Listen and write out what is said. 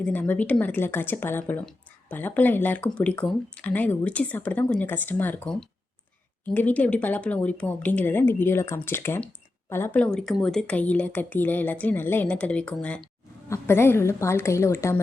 இது நம்ம வீட்டு மரத்தில் காய்ச்ச பலாப்பழம். பலாப்பழம் எல்லாருக்கும் பிடிக்கும். ஆனால் இதை உரித்து சாப்பிட தான் கொஞ்சம் கஷ்டமாக இருக்கும். எங்கள் வீட்டில் எப்படி பலாப்பழம் உரிப்போம் அப்படிங்கிறத இந்த வீடியோவில் காமிச்சிருக்கேன். பலாப்பழம் உரிக்கும் போது கையில், கத்தியில் எல்லாத்துலேயும் நல்லா எண்ணெய் தடவிக்கோங்க. அப்போ தான் இதில் உள்ள பால் கையில் ஒட்டாமல்.